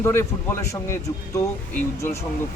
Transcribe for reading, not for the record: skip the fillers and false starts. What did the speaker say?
ধরে ফুটবলের সঙ্গে যুক্ত এই উজ্জ্বল সংঘ।